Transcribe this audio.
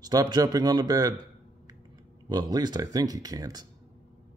Stop jumping on the bed. Well, at least I think he can't.